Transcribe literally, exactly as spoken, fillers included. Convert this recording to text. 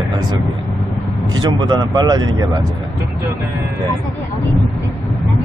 변속이. 기존보다는 빨라지는 게 맞아요. 좀 전에 네.